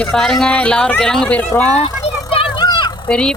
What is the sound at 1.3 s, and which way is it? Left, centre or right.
Speech, left.